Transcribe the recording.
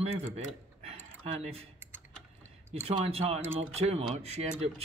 Move a bit, and if you try and tighten them up too much, you end up